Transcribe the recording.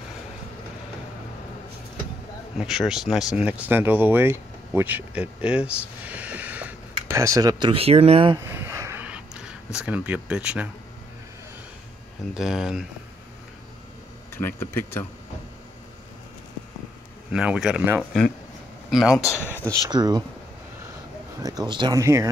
Make sure it's nice and extended all the way, which it is. Pass it up through here now. It's gonna be a bitch now. And then connect the pigtail. Now we gotta mount the screw that goes down here.